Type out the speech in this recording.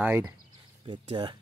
But